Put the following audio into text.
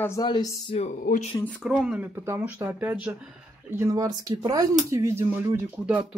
Оказались очень скромными, потому что, опять же, январские праздники, видимо, люди куда-то